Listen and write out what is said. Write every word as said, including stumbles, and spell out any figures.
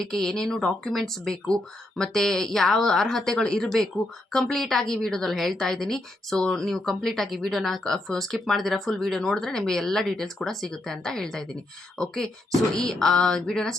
ಏನೇನು ಡಾಕ್ಯುಮೆಂಟ್ಸ್ ಬೇಕು ಮತ್ತು ಯಾವ ಅರ್ಹತೆಗಳು ಇರಬೇಕು, ಕಂಪ್ಲೀಟಾಗಿ ವಿಡಿಯೋದಲ್ಲಿ ಹೇಳ್ತಾ ಇದ್ದೀನಿ. ಸೊ ನೀವು ಕಂಪ್ಲೀಟಾಗಿ ವಿಡಿಯೋನ ಸ್ಕಿಪ್ ಮಾಡ್ದಿರ ಫುಲ್ ವಿಡಿಯೋ ನೋಡಿದ್ರೆ ನಿಮಗೆ ಎಲ್ಲ ಡೀಟೇಲ್ಸ್ ಕೂಡ ಸಿಗುತ್ತೆ ಅಂತ ಹೇಳ್ತಾ ಇದ್ದೀನಿ. ಓಕೆ, ಸೊ ಈ ವಿಡಿಯೋನ.